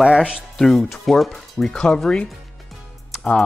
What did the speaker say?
Flash through TWRP recovery.